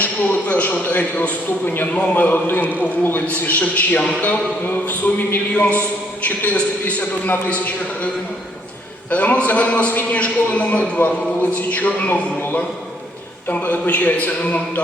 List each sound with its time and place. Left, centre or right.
0.0 s a man's voice: left
1.7 s a man's voice: left
13.5 s a man's voice: left